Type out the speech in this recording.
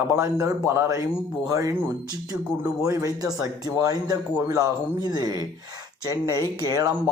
பிரபலங்கள் பலரையும் புகழின் உச்சிக்கு கொண்டு போய் வைத்த சக்தி வாய்ந்த கோவிலாகும் இது. சென்னை.